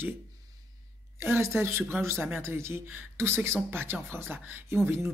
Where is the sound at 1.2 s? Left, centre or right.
Right.